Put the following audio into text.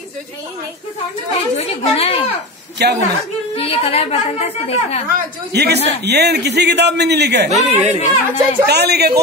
जो गुनाह है। क्या गुनाह है? कि ये कलर बदलता है, इसको देखना। ये किसी किताब में नहीं लिखा है। कहाँ लिखा है?